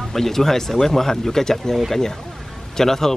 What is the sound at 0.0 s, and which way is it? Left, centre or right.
Speech, centre.